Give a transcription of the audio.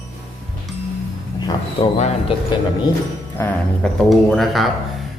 นะครับตัวบ้านจะเป็นแบบนี้ มีประตูนะครับ